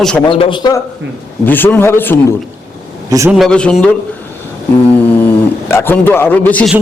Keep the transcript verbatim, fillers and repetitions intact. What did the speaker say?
সমাজ ব্যবস্থা ভীষণভাবে সুন্দর, ভীষণভাবে সুন্দর। উম, এখন তো আরও বেশি সুন্দর।